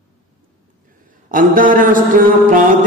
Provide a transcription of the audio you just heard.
അന്താരാഷ്ട്ര.